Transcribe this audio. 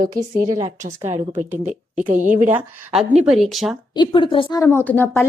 Serial actress గా అడుగుపెట్టింది. ఇక ఈవిడ అగ్ని పరీక్ష, ఇప్పుడు ప్రసారం అవుతున్న.